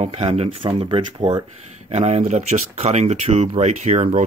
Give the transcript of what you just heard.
Pendant from the Bridgeport, and I ended up just cutting the tube right here and